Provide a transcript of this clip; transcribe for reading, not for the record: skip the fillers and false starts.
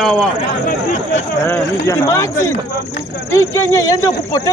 Imagine hii Kenya iende kupotea.